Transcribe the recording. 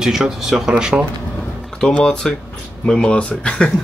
Течет, все хорошо. Кто молодцы? Мы молодцы.